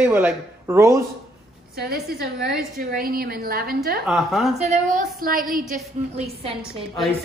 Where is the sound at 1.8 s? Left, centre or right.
Right.